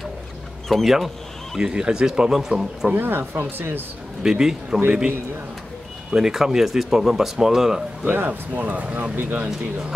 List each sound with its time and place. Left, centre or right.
0.7 s speech: centre
2.9 s speech: right
4.2 s speech: centre
4.7 s speech: right
6.1 s speech: centre
8.0 s speech: right